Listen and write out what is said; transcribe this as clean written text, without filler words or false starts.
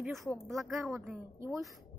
Гребешок благородный. Его.